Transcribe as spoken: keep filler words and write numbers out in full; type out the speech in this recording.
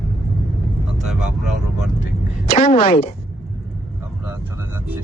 অতএব আমরাও romantic. Turn right. আমরা চলে যাচ্ছি।